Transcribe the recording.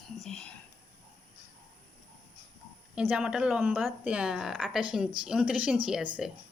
এই জামাটার লম্বা 28 ইঞ্চি, 29 ইঞ্চি আছে।